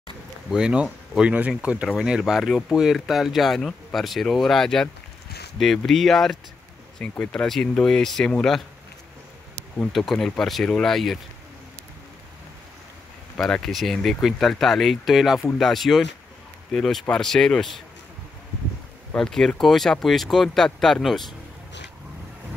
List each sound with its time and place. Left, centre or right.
0.5 s speech: centre
9.9 s speech: centre
13.5 s speech: centre
19.1 s speech: centre